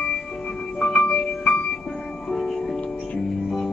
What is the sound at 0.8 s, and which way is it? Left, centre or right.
Music, centre.